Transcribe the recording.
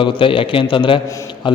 ಆಗುತ್ತೆ. ಯಾಕೆ ಅಂತಂದರೆ.